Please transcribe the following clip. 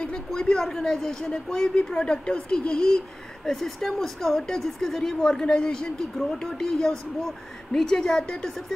लें, कोई भी ऑर्गेनाइजेशन है, कोई भी प्रोडक्ट है, उसकी यही सिस्टम उसका होता है जिसके ज़रिए वो ऑर्गेनाइजेशन की ग्रोथ होती है या उस वो नीचे जाता है। तो सबसे